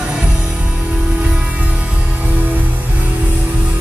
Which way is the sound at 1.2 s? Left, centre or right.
Right.